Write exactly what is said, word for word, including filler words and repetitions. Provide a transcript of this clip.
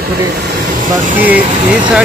बाकी इस साइड।